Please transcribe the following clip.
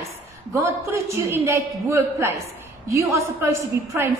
God put you in that workplace. You are supposed to be praying.